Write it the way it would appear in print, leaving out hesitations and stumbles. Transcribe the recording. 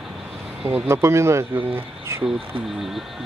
Вот, напоминает, вернее, что вот.